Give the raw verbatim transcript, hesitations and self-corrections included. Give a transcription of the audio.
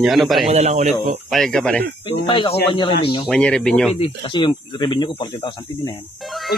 Ano pare? Mo na lang ulit po. Payag ka pare? Pwede payag ako one year revenue. One year revenue. Pwede. Kasi yung revenue ko forty thousand, pwede na yan.